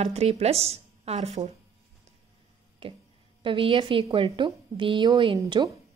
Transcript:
R3 plus R4. Okay, ഇപ്പോൾ VF equal to VO into